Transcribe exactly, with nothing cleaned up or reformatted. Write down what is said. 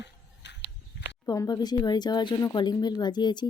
পম্পা পিসির বাড়ি যাওয়ার জন্য কলিং বেল বাজিয়েছি।